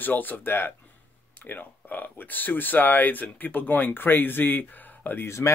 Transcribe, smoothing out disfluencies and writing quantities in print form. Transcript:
Results of that, with suicides and people going crazy, these